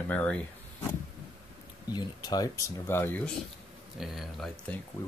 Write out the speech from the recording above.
Primary unit types and their values, and I think we